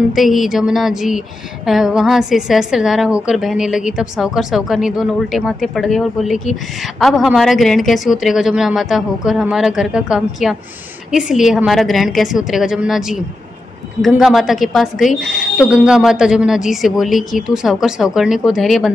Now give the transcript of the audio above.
सुनते ही जमुना जी वहाँ से सहस्त्रधारा होकर बहने लगी। तब साहूकार साहूकारनी दोनों उल्टे माथे पड़ गए और बोले कि अब हमारा ग्रहण कैसे उतरेगा? जमुना माता होकर हमारा घर का काम किया, इसलिए हमारा ग्रहण कैसे उतरेगा? जमुना जी गंगा माता के पास गई तो गंगा माता जमुना जी से बोली कि तू साहूकार साहूकारनी को धैर्य।